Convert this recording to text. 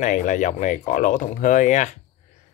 Này là dòng này có lỗ thông hơi nha.